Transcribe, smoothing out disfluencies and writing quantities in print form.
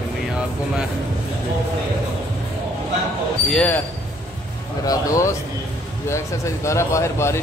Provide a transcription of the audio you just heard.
नहीं आपको मैं ये मेरा दोस्त जो एक्सरसाइज कर रहा है बाहर बारिश।